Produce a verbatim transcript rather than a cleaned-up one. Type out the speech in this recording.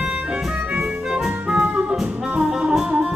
(no speech)